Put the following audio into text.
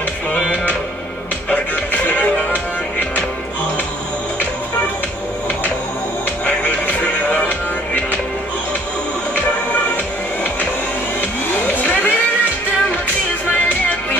Maybe tonight that my tears might let me.